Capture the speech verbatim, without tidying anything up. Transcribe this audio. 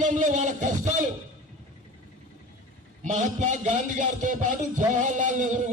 వాళ్ళ కష్టాలు మహాత్మా గాంధీ గారితో పాటు జవహర్లాల్ నెహ్రూ.